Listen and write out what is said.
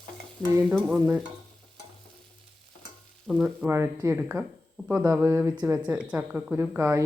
വീണ്ടും ഒന്ന് വഴറ്റിയെടുക്കാം. അപ്പോൾ ഇതാ വേവിച്ച് വെച്ച ചക്കക്കുരു കായും.